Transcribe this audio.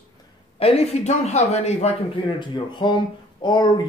And if you don't have any vacuum cleaner to your home, or